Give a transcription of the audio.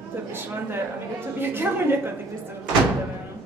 Több is van, de amíg a többiek elmondják, addig biztos, hogy.